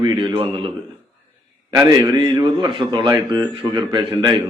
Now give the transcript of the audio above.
വീഡിയോയിൽ വന്നുള്ളത്. ഞാനേ ഒരു 20 വർഷത്തോളമായിട്ട് ഷുഗർ പേഷ്യന്റ് ആയിരുന്നു.